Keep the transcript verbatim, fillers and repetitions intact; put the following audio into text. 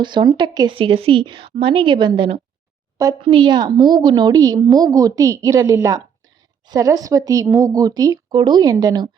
ಸೊಂಟಕ್ಕೆ ಸಿಗಸಿ ಮನೆಗೆ ಬಂದನು. ಪತ್ನಿಯ ಮೂಗು ನೋಡಿ ಮೂಗೂತಿ ಇರಲಿಲ್ಲ. ಸರಸ್ವತಿ ಮೂಗೂತಿ ಕೊಡು ಎಂದನು.